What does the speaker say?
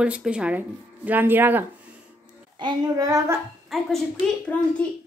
Speciale. Grandi raga. E nulla raga, eccoci qui pronti.